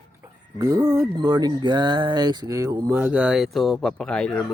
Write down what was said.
Good morning, guys! Ngayong umaga, ito, papakain na naman.